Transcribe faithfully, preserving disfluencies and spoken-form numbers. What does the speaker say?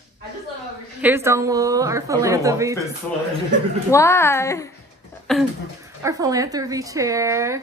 I just love how Here's Dongwoo, our philanthropy. Why? Our philanthropy chair.